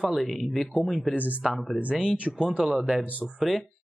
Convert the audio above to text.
Falei, em ver como a empresa está no presente, quanto ela deve sofrer.